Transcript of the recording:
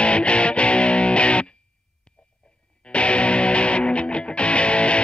(no speech)